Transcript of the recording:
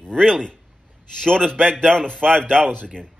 Really? Short us back down to $5 again.